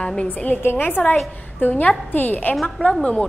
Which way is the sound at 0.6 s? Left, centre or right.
Left.